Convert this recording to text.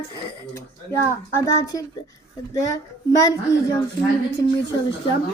Ya Ada çekti. Ben yiyeceğim şimdi, bitirmeye çalışacağım.